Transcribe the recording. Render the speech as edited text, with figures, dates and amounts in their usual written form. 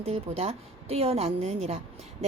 들보다 뛰어났느니라.